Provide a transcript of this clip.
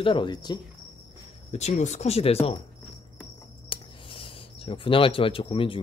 슈달 어딨지? 이 친구 수컷이 돼서 제가 분양할지 말지 고민 중.